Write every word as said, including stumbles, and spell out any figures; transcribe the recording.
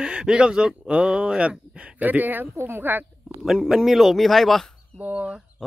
มีความสุขโอ้ยครับ เป็ดนี่แฮงคุ้มคัก มันมันมีโรคมีภัยบ่ บ่